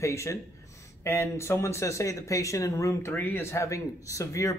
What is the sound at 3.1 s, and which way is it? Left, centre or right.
Speech, left.